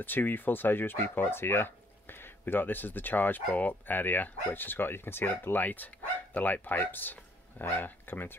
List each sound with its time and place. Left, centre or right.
0.0 s speech: left